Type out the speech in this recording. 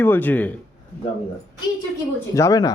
কি বলছে? যাবে না। কি চুটকি বলছে? যাবে না।